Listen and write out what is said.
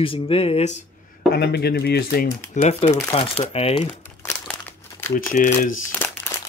Using this, and I'm going to be using leftover plaster A, which is